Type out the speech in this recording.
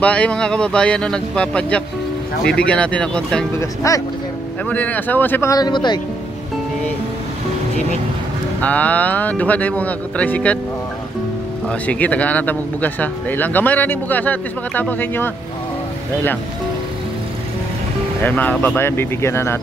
Babae mga kababayan no, nagpapadyak. Bibigyan natin ng konting bigas. Ay! Ay mo din ang asawa. Sa pangalan ni mo tay? Si Jimmy. Ah, duha day mo nga tricycle. Oh, sige, tagaan na ta mo bugas ha. Dahil lang gamay ra ning bugas ha, at least makatabang sa inyo ha. Dahil lang. Ayan mga kababayan, bibigyan na natin.